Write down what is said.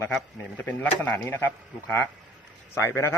นะครับนี่มันจะเป็นลักษณะนี้นะครับ ลูกค้า ใส่ไปนะครับ